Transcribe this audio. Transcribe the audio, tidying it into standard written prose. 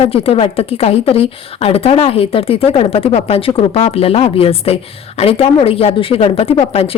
जिथे वाटतं की काहीतरी अडथळा आहे, तर तिथे गणपती बाप्पांची कृपा आपल्याला हवी असते आणि त्यामुळे या दिवशी गणपती बाप्पांची.